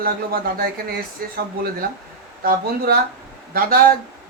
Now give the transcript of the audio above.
লাগলো বা দাদা এখানে এসছে সব বলে দিলাম। তা বন্ধুরা, দাদা।